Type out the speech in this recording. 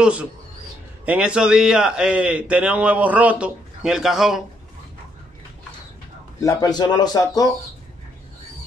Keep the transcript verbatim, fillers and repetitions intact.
En esos días eh, tenía un huevo roto en el cajón. La persona lo sacó.